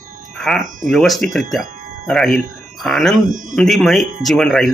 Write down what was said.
हा व्यवस्थितरित्या राहील, आनंदीमय जीवन राहील.